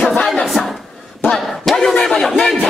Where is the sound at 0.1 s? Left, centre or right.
Centre.